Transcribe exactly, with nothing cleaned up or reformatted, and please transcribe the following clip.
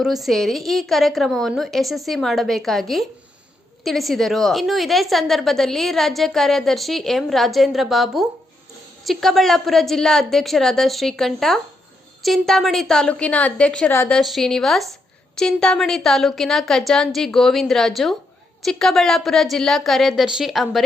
ಸೇರಿ ಈ ಕಾರ್ಯಕ್ರಮವನ್ನು ಯಶಸ್ವಿ ಮಾಡಬೇಕಾಗಿ ತಿಳಿಸಿದರು. ಇನ್ನು ಇದೇ ಸಂದರ್ಭದಲ್ಲಿ ರಾಜ್ಯ ಕಾರ್ಯದರ್ಶಿ ಎಂ ರಾಜೇಂದ್ರ ಬಾಬು, ಚಿಕ್ಕಬಳ್ಳಾಪುರ ಜಿಲ್ಲಾ ಅಧ್ಯಕ್ಷರಾದ ಶ್ರೀಕಂಠ, ಚಿಂತಾಮಣಿ ತಾಲೂಕಿನ ಅಧ್ಯಕ್ಷರಾದ ಶ್ರೀನಿವಾಸ್, ಚಿಂತಾಮಣಿ ತಾಲೂಕಿನ ಖಜಾಂಚಿ ಗೋವಿಂದರಾಜು, ಚಿಕ್ಕಬಳ್ಳಾಪುರ ಜಿಲ್ಲಾ ಕಾರ್ಯದರ್ಶಿ ಅಂಬರೀಶ್.